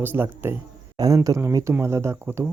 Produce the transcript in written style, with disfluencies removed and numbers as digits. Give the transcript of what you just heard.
लागतंय. त्यानंतर मी तुम्हाला दाखवतो.